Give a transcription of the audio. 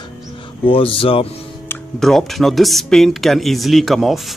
was dropped. Now this paint can easily come off.